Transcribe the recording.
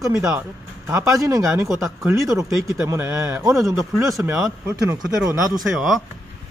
겁니다. 다 빠지는 게 아니고 딱 걸리도록 돼 있기 때문에 어느 정도 풀렸으면 볼트는 그대로 놔두세요.